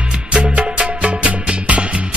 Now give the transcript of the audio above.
(no speech)